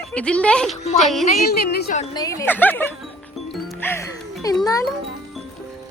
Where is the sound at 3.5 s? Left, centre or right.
Centre.